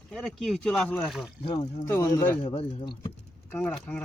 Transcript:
এটা কি চলে আসলো দেখো। তো বন্ধুরা, কাঁকড়া কাঁকড়া।